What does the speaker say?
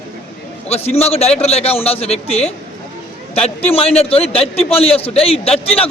ఒక సినిమాకు డైరెక్టర్ లేక ఉండాల్సిన వ్యక్తి డట్టి మైండెడ్ తోని డట్టి పనులు చేస్తుంటే ఈ డట్టి నాకు.